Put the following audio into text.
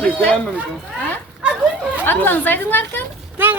Ha? Atlaryňyzy aýdyňlar.